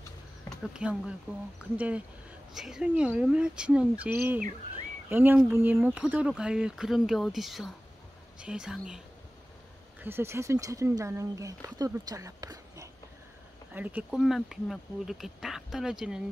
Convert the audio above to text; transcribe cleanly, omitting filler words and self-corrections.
이렇게 연글고. 근데 새순이 얼마나 치는지 영양분이 뭐 포도로 갈 그런 게 어딨어 세상에. 그래서 새순 쳐준다는 게 포도를 잘라버렸네. 이렇게 꽃만 피면 이렇게 딱 떨어지는.